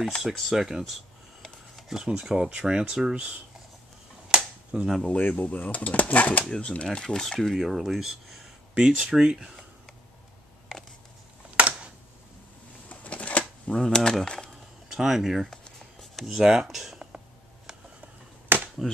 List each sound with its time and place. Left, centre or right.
0.0 s a sound: centre
2.0 s speech: centre
4.3 s a sound: centre
5.0 s speech: left
6.4 s speech: centre
7.0 s speech: centre
7.3 s speech: centre
11.5 s camera: right
12.8 s a sound: left
13.7 s speech: centre
14.9 s speech: centre
15.8 s a sound: centre
16.3 s speech: centre
18.5 s finger snapping: right